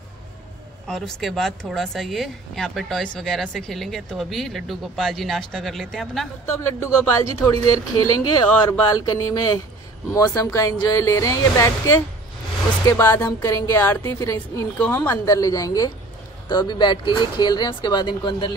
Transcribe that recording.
और उसके बाद थोड़ा सा ये यहाँ पे टॉयस वगैरह से खेलेंगे। तो अभी लड्डू गोपाल जी नाश्ता कर लेते हैं अपना। तो अब लड्डू गोपाल जी थोड़ी देर खेलेंगे और बालकनी में मौसम का एंजॉय ले रहे हैं ये बैठ के। उसके बाद हम करेंगे आरती, फिर इनको हम अंदर ले जाएंगे। तो अभी बैठ के ये खेल रहे हैं, उसके बाद इनको अंदर ले।